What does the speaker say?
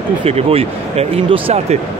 Cuffie che voi indossate.